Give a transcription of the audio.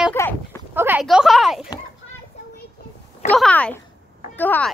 Okay, go hide. Go hide. Go hide.